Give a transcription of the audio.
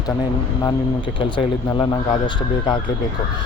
ನಾನು ನಿಮಗೆ ಕೆಲಸ ಹೇಳಿದ್ನಲ್ಲ, ನಂಗೆ ಆದಷ್ಟು ಬೇಗ ಆಗಲೇಬೇಕು.